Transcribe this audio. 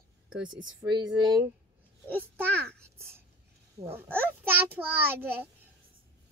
Because it's freezing. What's that? What? What's that one?